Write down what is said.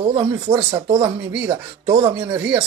Toda mi fuerza, toda mi vida, toda mi energía.